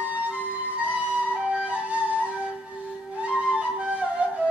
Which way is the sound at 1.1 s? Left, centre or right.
Right.